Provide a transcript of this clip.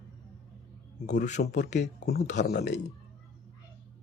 গরু সম্পর্কে কোনো ধারণা নেই।